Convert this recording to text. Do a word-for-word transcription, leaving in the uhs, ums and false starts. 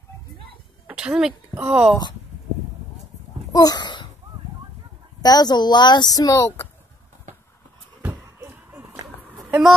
I'm trying to make, oh. Oh. That was a lot of smoke. Hey, Mom.